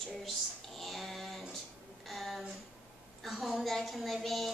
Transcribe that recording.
And a home that I can live in.